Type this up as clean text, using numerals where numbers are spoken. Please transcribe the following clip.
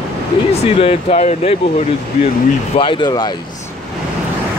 You see the entire neighborhood is being revitalized.